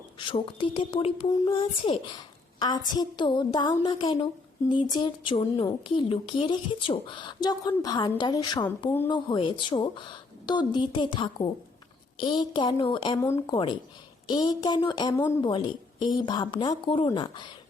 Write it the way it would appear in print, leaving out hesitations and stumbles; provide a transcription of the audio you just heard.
শক্তিতে পরিপূর্ণ আছে? আছে তো দাও না কেন? নিজের জন্য কি লুকিয়ে রেখেছ? যখন ভাণ্ডারে সম্পূর্ণ হয়েছ তো দিতে থাকো। এ কেন এমন করে, এ কেন এমন বলে, এই ভাবনা করো না।